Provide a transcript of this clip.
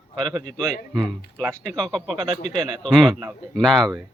ખરેખર જીતોય plastic cup કદાચ પીતે ને તો સ્વાદ ના આવતે. ના આવે.